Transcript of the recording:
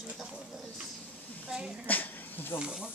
With all of those. Here.